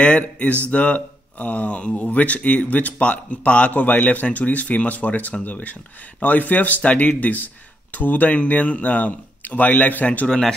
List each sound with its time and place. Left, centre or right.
0.0 s speech: left